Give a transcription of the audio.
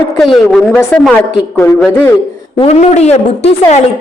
வாழ்க்கையை உன்வசமாக்கிக் கொள்வது உன்னுடைய புத்திசாலி.